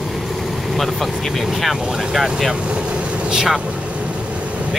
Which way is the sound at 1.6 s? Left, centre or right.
Centre.